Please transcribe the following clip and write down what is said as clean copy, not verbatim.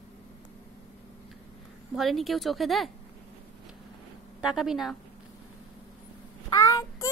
ভলিনি কেউ চোখে দেয়? তাকাবি না।